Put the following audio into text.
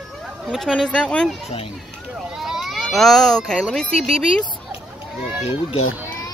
Which one is that one? The train. Oh, okay. Let me see BB's. Yeah, here we go.